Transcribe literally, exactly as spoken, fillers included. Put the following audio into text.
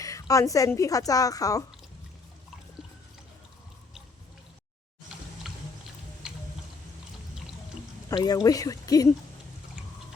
ออนเซนพี่เขาเจ้าเขา เขายังไม่หยุดกิน